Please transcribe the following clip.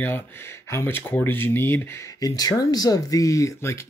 Out how much cordage you need. In terms of the like